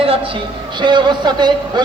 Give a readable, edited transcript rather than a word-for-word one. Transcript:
যাচ্ছি সেই অবস্থাতে।